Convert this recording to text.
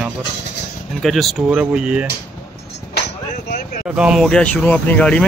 यहाँ पर इनका जो स्टोर है वो ये है। काम हो गया शुरू अपनी गाड़ी में।